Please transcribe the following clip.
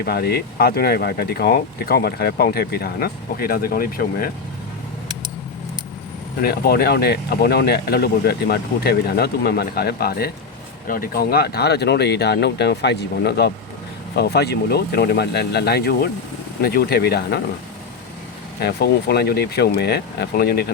ပါတွေအားသွင်းလိုက်ပါဒီကောင်မှာတခါလေးပေါင့်ထည့်ပေးထားတာနော်။ Okay ဒါဆိုကောင်လေးဖြုတ်မယ်အဲ့အပေါ်နဲ့အောက်နဲ့အပေါ်နဲ့အောက်နဲ့အလုပ်လုပ်ဖို့အတွက်ဒီမှာတစ်ခုထည့်ပေးတာနော်သူ့မှန်မှန်တခါလေးပါတယ်အဲ့တော့ဒီကောင်ကဒါကတော့ကျွန်တော်တို့ဒါ Note 10 5G ပေါ့နော်။တော့ 5G မို့လို့ကျွန်တော်ဒီမှာ line ကြိုးကိုနှစ်ကြိုးထည့်ပေးတာနော်ဒီမှာ။အဲဖုန်းလိုင်းကြိုးလေးဖြုတ်မယ်အဲဖုန်းလိုင်းကြိုးလေး။